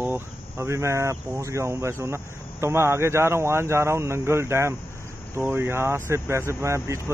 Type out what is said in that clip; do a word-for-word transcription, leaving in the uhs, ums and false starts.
तो अभी मैं पहुंच गया हूँ वैसे ना, तो मैं आगे जा रहा हूँ, वहाँ जा रहा हूँ नंगल डैम। तो यहाँ से वैसे मैं बीच पर।